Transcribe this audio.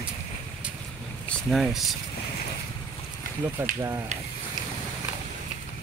It's nice. Look at that.